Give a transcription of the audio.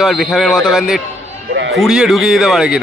এবার বেকহ্যামের মতো ওখান দিয়ে ঘুরিয়ে ঢুকিয়ে দিতে পারে কিনা।